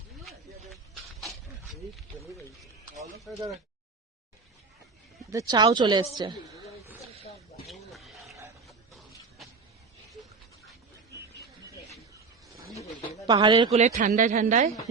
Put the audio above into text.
চাও চলে এসছে। পাহাড়ের কোলে ঠান্ডায় ঠান্ডায়।